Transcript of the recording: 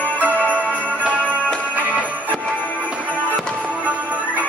(no speech)